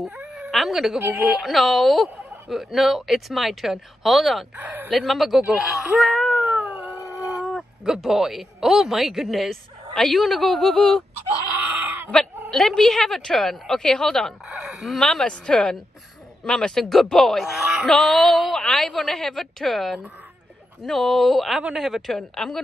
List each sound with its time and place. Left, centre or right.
0.5 s a woman's voice: centre
4.6 s a man's voice: right
4.9 s speech: centre
12.4 s a woman's voice: centre
14.6 s speech: centre
15.0 s a woman's voice: centre
17.4 s speech: centre
17.8 s a woman's voice: centre
22.3 s a woman's voice: centre